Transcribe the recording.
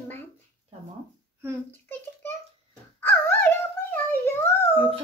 Ben. Tamam. Çıkı çıkı. Aa, yapıyor. Yoksa.